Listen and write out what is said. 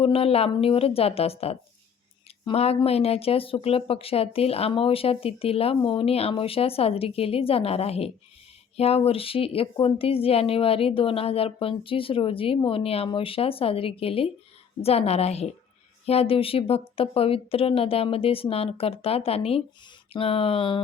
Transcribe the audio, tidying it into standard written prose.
पूर्ण लांबणीवरच जात असतात. माघ महिन्याच्या शुक्ल पक्षातील अमावस्या तिथीला मौनी अमावस्या साजरी केली जाणार आहे. ह्या वर्षी 29 जानेवारी 2025 रोजी मौनी अमावस्या साजरी केली जाणार आहे. ह्या दिवशी भक्त पवित्र नद्यामध्ये स्नान करतात आणि.